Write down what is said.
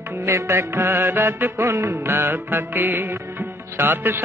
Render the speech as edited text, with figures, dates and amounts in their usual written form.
দেখা রাজকন্যা থাকে। সাত।